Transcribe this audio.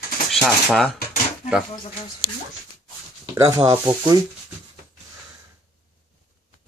Szafa. Rafała pokój.